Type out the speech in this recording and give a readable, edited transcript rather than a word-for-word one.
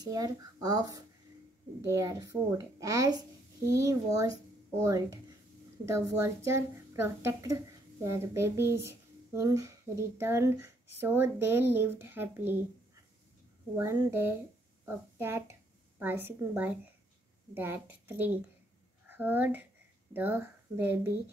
Share of their food. As he was old, the vulture protected their babies in return, so they lived happily. One day, a cat passing by that tree heard the baby.